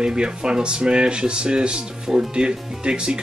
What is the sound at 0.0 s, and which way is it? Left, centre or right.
Speech, right.